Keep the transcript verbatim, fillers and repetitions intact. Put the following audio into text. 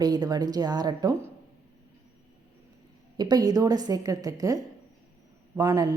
இது வடிஞ்சு ஆறட்டும். இப்போ இதோடு சேர்க்கறதுக்கு வாணலில்.